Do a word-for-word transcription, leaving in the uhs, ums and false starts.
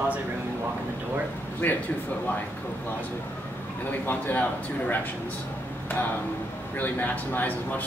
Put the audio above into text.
Closet right when you walk in the door. We had a two foot wide coat closet, and then we bumped it out in two directions. Um, really maximize as much.